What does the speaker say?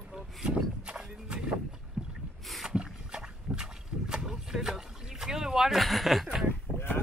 Can you feel the water? Yeah.